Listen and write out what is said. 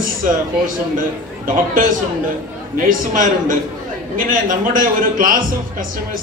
Force ഉണ്ട്, doctors ഉണ്ട്, നേഴ്സുമാരുണ്ട്. ഇങ്ങനെ നമ്മുടെ ഒരു class of customers.